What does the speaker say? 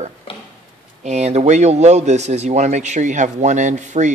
And the way you'll load this is you want to make sure you have one end free.